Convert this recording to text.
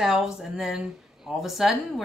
And then all of a sudden,